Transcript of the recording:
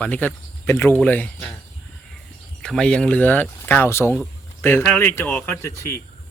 อันนี้ก็เป็นรูเลย ทำไมยังเหลือ92 แต่ถ้าเลขจะออกเขาจะฉีก